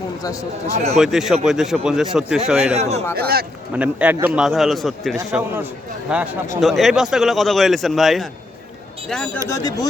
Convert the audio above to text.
3500, 3500, 50, 3600 এরকম, মানে একদম মাথা হলো 3600। তো এই বস্তাগুলো কত করে নিয়েছেন ভাই?